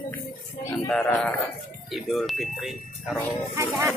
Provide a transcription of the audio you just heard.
Antara Idul Fitri karo Idul.